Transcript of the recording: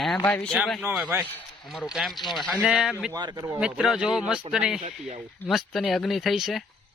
હે ભાઈ વિશુભાઈ? કેમ્પ નો હોય ભાઈ, અમારું કેમ્પ નો હોય. અને મિત્રો જો મસ્તની અગ્નિ થઈ છે.